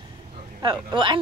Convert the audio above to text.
Oh, well, I